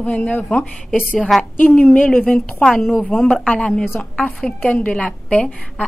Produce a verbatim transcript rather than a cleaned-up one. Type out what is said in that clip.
Quatre-vingt-neuf ans et sera inhumé le vingt-trois novembre à la Maison africaine de la paix à.